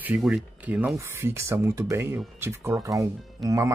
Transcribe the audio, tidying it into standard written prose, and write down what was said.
Figure que não fixa muito bem. Eu tive que colocar uma